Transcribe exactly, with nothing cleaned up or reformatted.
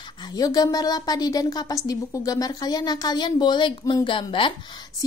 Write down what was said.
Ayo gambarlah padi dan kapas di buku gambar kalian. Nah, kalian boleh menggambar si